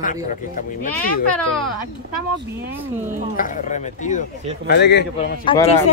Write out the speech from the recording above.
Pero aquí está muy metido. Bien, pero aquí estamos bien. Está remetido. Sí, es como para.